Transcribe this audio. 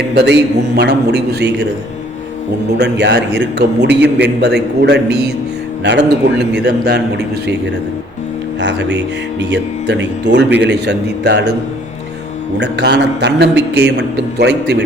என்பதை உன் மனம் முடிவு செய்கிறது. உன்னுடன் யார் இருக்க முடியும் என்பதை கூட நீ நடந்து கொள்ளும் விதம்தான் முடிவு செய்கிறது. ஆகவே நீ எத்தனை தோல்விகளை சந்தித்தாலும் உனக்கான தன்னம்பிக்கையை மட்டும் தொலைத்து.